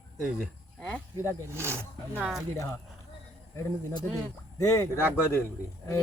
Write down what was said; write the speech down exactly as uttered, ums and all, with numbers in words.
এই যে। হ্যাঁ। এটা কে দিলি? না। এই যে এটা, এটা দিন দে দে। এটা আগুয়া দিন।